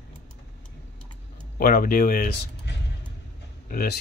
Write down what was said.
What I would do is this